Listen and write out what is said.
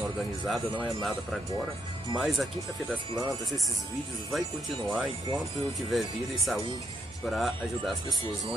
Organizada, não é nada para agora, mas a Quinta-feira das Plantas, esses vídeos vai continuar enquanto eu tiver vida e saúde para ajudar as pessoas. Não.